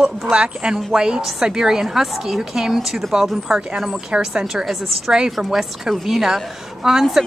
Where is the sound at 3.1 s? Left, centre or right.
Centre.